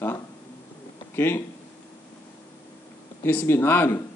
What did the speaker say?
Tá? Ok? Esse binário.